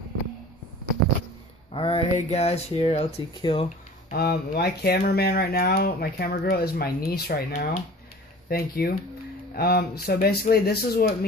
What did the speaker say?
Alright, hey guys, here, LT Kill. My cameraman right now, my camera girl is my niece right now. Thank you. So basically, this is what me